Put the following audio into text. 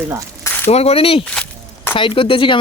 তোমার করেনি, সাইড করতেছি।